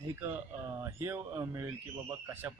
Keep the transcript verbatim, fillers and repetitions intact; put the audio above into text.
एक हे मिळेल की बाबा कशा.